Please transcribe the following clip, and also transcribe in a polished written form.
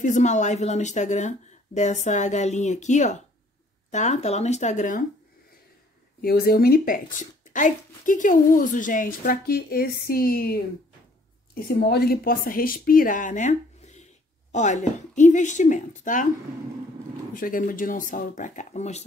Fiz uma live lá no Instagram dessa galinha aqui, ó. Tá? Tá lá no Instagram. Eu usei o mini pet. Aí, o que que eu uso, gente, pra que esse molde ele possa respirar, né? Olha, investimento, tá? Vou jogar meu dinossauro pra cá, pra mostrar.